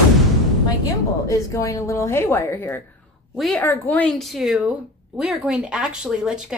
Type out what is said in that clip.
My gimbal is going a little haywire here. We are going to actually let you guys